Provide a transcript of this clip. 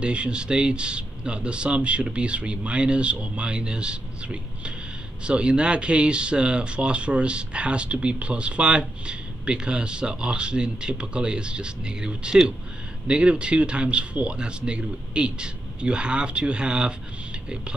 States, the sum should be 3 minus or minus 3. So in that case, phosphorus has to be plus 5 because oxygen typically is just negative 2. Negative 2 times 4, that's negative 8. You have to have a